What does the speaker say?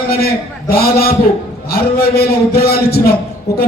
దాదాపు 60,000 ఉద్యోగాలు ఇచ్చినాం. ఒక